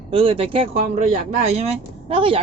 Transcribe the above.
เออแต่แค่ความเราอยากได้ใช่ไหมเราก็อยาก